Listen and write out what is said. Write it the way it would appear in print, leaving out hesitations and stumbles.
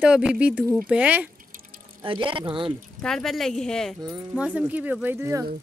तो अभी भी धूप है। अरे घाम। टाड़ पर लगी है। हाँ। मौसम की भी हो भाई दुयो।